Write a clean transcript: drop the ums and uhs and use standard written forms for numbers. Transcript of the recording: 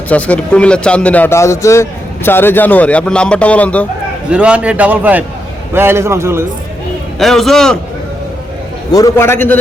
আজকের কুমিল্লা চান্দিনা হাট, আজ হচ্ছে 4 জানুয়ারি। আপনার নাম্বারটা বলেন তো। 01855। ওই আইলেছে মাংস। এই হুজুর, গরু কটা কিন্তু?